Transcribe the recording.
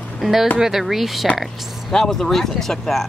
And those were the reef sharks. That was the reef that took that.